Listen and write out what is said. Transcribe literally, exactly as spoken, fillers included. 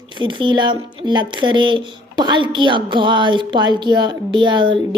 Sircilla, Luxray, Palkia guys, Palkia, Dialga.